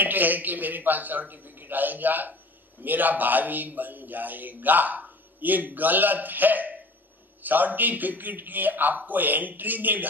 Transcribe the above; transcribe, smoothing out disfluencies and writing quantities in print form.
बैठे हैं कि मेरे पास सर्टिफिकेट आएगा, मेरा भावी बन जाएगा। ये गलत है। सर्टिफिकेट के आपको एंट्री देगा।